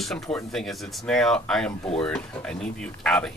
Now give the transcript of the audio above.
Important thing is it's now I am bored. I need you out of